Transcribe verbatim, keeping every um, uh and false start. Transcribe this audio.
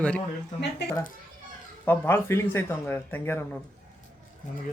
ಪಾಪ ಭಾಳ ಫೀಲಿಂಗ್ಸ್ ಐತೆ ಅವಂಗ ತಂಗ್ಯಾರ ಅನ್ನೋದು. ನಮಗೆ.